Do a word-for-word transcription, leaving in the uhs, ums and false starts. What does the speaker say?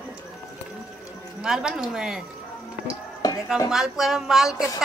माल बनू मैं देखा मालपुआ में माल के।